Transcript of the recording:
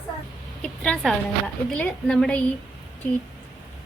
ഇത്രയും സാധനങ്ങളാണ് ഇതിൽ. നമ്മുടെ ഈ